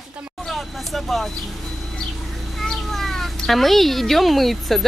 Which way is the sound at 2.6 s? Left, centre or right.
Centre.